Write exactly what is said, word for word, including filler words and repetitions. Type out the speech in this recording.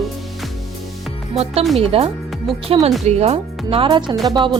మొత్తం మీద ముఖ్యమంత్రిగా నారా చంద్రబాబు.